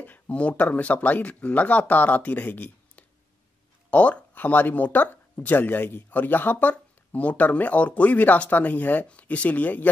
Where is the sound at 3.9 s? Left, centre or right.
Centre.